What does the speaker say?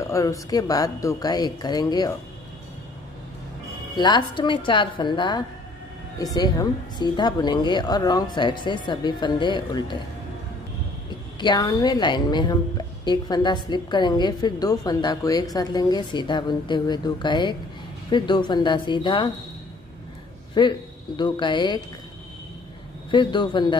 और उसके बाद 2 का 1 करेंगे। लास्ट में 4 फंदा इसे हम सीधा बुनेंगे और रॉन्ग साइड से सभी फंदे उल्टे। 51वें लाइन में हम एक फंदा स्लिप करेंगे, फिर 2 फंदा को एक साथ लेंगे, सीधा बुनते हुए 2 का 1, फिर 2 फंदा सीधा, फिर 2 का 1, फिर 2 फंदा।